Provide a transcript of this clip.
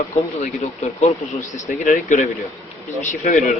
Komutadaki Doktor Korkusuz sitesine girerek görebiliyor. Biz bir şifre veriyoruz.